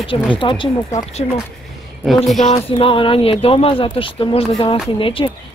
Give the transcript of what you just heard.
Ćemo, šta ćemo, kako ćemo. Možda danas i malo ranije doma, zato što možda danas i neće.